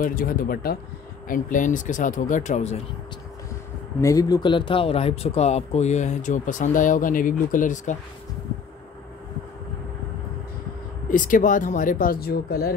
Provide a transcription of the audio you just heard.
जो है दुपट्टा and plane इसके साथ होगा trouser. Navy blue colour था और I hope so का आपको ये है जो पसंद आया होगा navy blue colour इसका। इसके बाद हमारे पास जो कलर।